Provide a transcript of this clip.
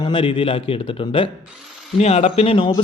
ഇറങ്ങുന്ന രീതിയിലാക്കി എടുത്തിട്ടുണ്ട്. ഇനി അടപ്പിന് നോബ്.